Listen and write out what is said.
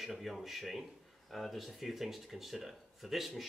Of your machine, there's a few things to consider. For this machine,